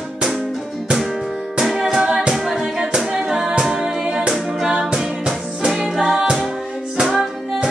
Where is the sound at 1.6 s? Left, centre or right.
Centre.